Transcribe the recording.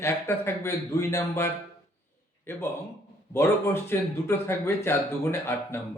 একটা থাকবে 2 নাম্বার এবং বড় কোশ্চেন দুটো থাকবে, 4 দুগুণে 8 নাম্বার।